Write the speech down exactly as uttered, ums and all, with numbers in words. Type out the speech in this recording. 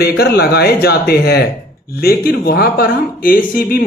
Breaker लगाए जाते हैं, लेकिन वहां पर हम ए सी बी।